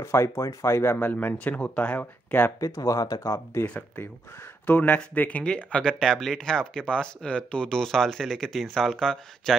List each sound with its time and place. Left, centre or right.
0.0 s speech: left
0.9 s speech: left
2.6 s speech: left
4.6 s speech: centre